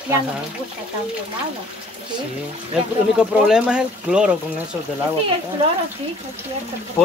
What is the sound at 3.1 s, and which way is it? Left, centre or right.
Speech, centre.